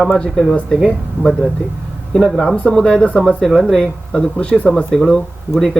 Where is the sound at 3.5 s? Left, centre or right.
Centre; by 4.7 s left.